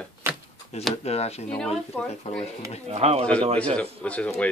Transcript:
There's actually no way you can take that card away from me. What if I go like this? This isn't way.